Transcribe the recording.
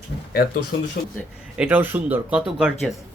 এত সুন্দর সুন্দর। এটাও সুন্দর, কত গর্জিয়াস।